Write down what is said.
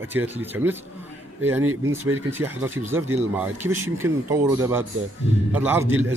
المؤثرات اللي تعملت. يعني بالنسبة لك انت حضرتي بزاف ديال المعارض، كيفاش يمكن نطوروا دابا هذا العرض ديال؟